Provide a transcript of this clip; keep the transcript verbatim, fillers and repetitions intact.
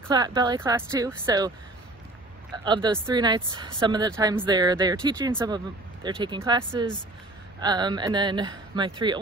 ballet class too. So of those three nights, some of the times they're, they are teaching, some of them they're taking classes. Um, and then my three